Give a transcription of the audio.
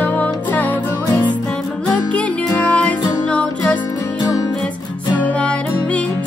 I won't ever waste them. Look in your eyes, I know just what you miss. So lie to me.